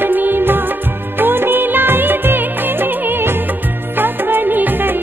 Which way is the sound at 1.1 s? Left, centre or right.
Right.